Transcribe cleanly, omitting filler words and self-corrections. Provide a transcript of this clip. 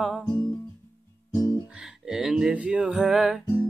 And if you hurt.